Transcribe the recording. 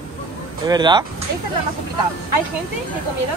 ¿Es verdad? Esta es la más complicada. Hay gente que con mi edad